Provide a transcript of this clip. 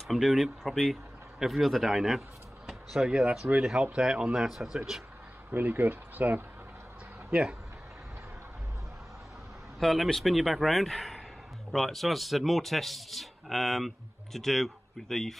I'm doing it probably every other day now. So yeah, that's really helped out on that. That's it, really good. So yeah, let me spin you back round. Right, so as I said, more tests to do with the